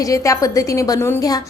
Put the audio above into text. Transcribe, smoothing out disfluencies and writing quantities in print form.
त्या पद्धतीने बनवून घ्या.